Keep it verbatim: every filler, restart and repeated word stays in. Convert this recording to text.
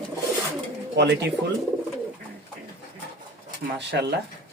Quality full, মাশাল্লাহ।